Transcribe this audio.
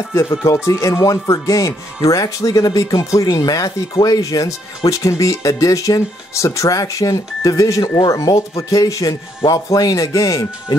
Difficulty and one for game. You're actually going to be completing math equations, which can be addition, subtraction, division, or multiplication while playing a game. And